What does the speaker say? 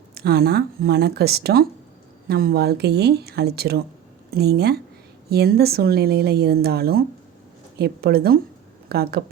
ஆனால் மன கஷ்டம் நம் வாழ்க்கையே அழிச்சிரும். நீங்கள் எந்த சூழ்நிலையில் இருந்தாலும் எப்பொழுதும் காக்க.